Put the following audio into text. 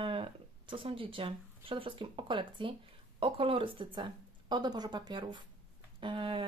Co sądzicie? Przede wszystkim o kolekcji, o kolorystyce, o doborze papierów.